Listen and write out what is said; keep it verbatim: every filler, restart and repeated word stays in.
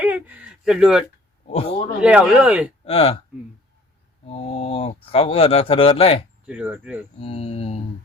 จะเดือด โอ้ แล้วเลย เออ อืม โอ้เขาเอิ้นว่าเสดิร์ดเลย จะเดือดเลย อืม